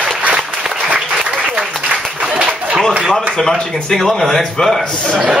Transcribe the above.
Well, if you love it so much, you can sing along in the next verse.